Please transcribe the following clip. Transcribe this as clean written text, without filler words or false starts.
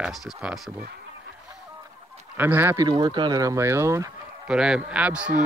Fast as possible. I'm happy to work on it on my own, but I am absolutely